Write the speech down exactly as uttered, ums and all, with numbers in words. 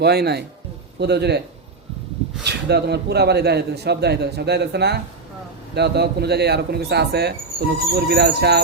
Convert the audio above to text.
ভয় নাই। ফুদো জোরে দাও, তোমার পুরা বাড়ি দেখা যাইতেছে, সব দেখা যাইতেছে, সব দেখা যাইতেছে না? দাও তো, কোনো জায়গায় আরো কোনো কিছু আছে? কোনো কুকুর, বিড়াল, সাপ?